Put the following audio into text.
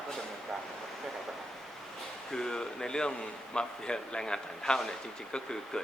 ก็ดำเนินการนะครับแก้ไขปัญหา คือในเรื่องมาเฟียแรงงานต่างด้าวเนี่ยจริงๆก็คือเกิด